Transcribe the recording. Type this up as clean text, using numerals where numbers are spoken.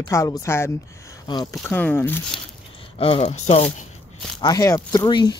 Probably was hiding pecans. So I have three.